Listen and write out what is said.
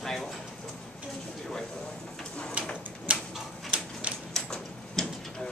Hay quá. Your wife, by the way.